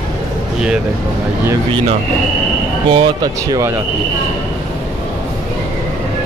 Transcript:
ये देखो भाई, ये वीणा, बहुत अच्छी आवाज़ आती है।